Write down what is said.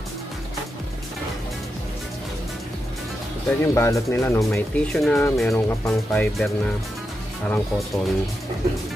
Ito yung balot nila, no? May tissue na, meron ka pang fiber na parang cotton.